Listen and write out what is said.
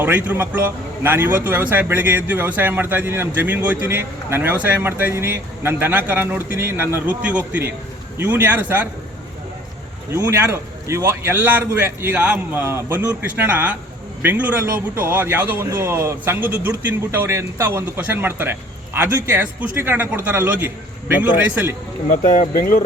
ರೈತರ ಮಕ್ಕಳು. ನಾನು ಇವತ್ತು ವ್ಯವಸಾಯ, ಬೆಳಗ್ಗೆ ಎದ್ದು ವ್ಯವಸಾಯ ಮಾಡ್ತಾ ಇದ್ದೀನಿ, ನಮ್ಮ ಜಮೀನಿಗೆ ಹೋಗ್ತೀನಿ, ನಾನು ವ್ಯವಸಾಯ ಮಾಡ್ತಾ ಇದ್ದೀನಿ, ನನ್ನ ದನ ಕರ ನೋಡ್ತೀನಿ, ನನ್ನ ವೃತ್ತಿಗೆ ಹೋಗ್ತೀನಿ. ಇವನು ಯಾರು ಸರ್? ಇವನು ಯಾರು? ಇವ ಎಲ್ಲಾರ್ಗು ಈಗ ಬನ್ನೂರು ಕೃಷ್ಣಣ್ಣ ಬೆಂಗಳೂರಲ್ಲಿ ಹೋಗ್ಬಿಟ್ಟು ಅದು ಯಾವುದೋ ಒಂದು ಸಂಘದ ದುಡ್ಡು ತಿನ್ಬಿಟ್ಟವ್ರೆ ಅಂತ ಒಂದು ಕ್ವಶನ್ ಮಾಡ್ತಾರೆ. ಅದಕ್ಕೆ ಸ್ಪಷ್ಟೀಕರಣ ಕೊಡ್ತಾರೆ ಅಲ್ಲಿ ಹೋಗಿ ಬೆಂಗಳೂರು ರೈಸಲ್ಲಿ. ಮತ್ತು ಬೆಂಗಳೂರು.